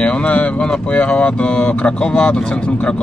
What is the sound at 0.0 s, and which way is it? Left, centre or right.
Speech, left.